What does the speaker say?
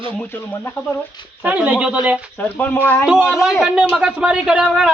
હું ચલો, મને ના ખબર હોય. શાની લઈ ગયો તો લે? સરપંચ. તું ઓનલાઈન કરીને મગજમારી કર્યા વગર.